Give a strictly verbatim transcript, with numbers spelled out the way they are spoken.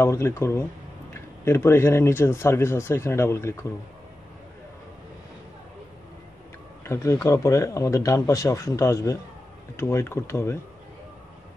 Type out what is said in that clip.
Double click করব। এরপর এখানে নিচে সার্ভিস আছে, এখানে ডাবল ক্লিক করব। ডাবল ক্লিক করার পরে আমাদের ডান পাশে অপশনটা আসবে, একটু ওয়েট করতে হবে।